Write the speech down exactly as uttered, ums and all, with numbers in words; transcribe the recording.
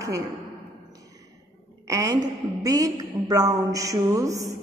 And big brown shoes.